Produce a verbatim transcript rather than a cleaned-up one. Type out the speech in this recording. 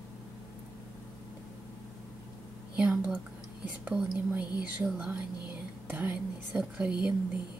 Яблоко, исполни мои желания, тайны сокровенные.